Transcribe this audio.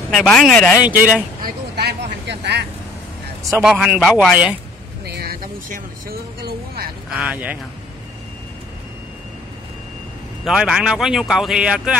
Này bán hay để anh chi đây? Ai của người ta bảo hành cho người ta. Sao bảo hành bảo hoài vậy? Cái này người ta mua xe mà xưa có cái lu mà. À vậy hả? Rồi bạn nào có nhu cầu thì cứ.